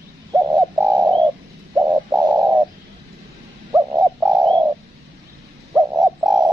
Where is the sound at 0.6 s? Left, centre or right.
Centre.